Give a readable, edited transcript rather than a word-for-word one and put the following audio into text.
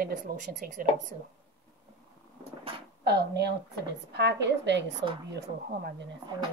This lotion takes it off too. Oh, now to this pocket. This bag is so beautiful. Oh my goodness.